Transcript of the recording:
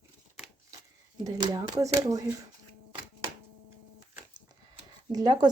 Для козерогів. Для